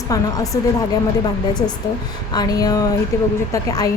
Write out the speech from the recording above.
पानं असं ते धाग्यामध्ये बांधायचं असतं. आणि इथे बघू शकता की आई.